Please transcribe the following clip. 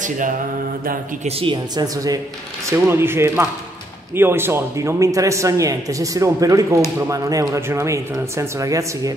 Da chi che sia, nel senso, se uno dice ma io ho i soldi, non mi interessa niente, se si rompe lo ricompro, ma non è un ragionamento, nel senso, ragazzi, che